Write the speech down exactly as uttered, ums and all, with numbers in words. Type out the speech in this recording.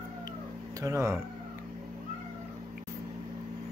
たら。